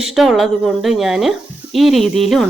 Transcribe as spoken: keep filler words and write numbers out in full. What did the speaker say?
ഇഷ്ടമുള്ളത് കൊണ്ട് ഞാൻ ഈ രീതിയിൽ.